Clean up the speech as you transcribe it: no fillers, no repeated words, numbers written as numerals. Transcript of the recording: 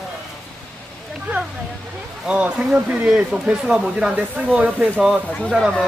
연필 없어요, 연필? 색연필이 좀 개수가 모자란데 쓰고 옆에서 다 쓴 사람은.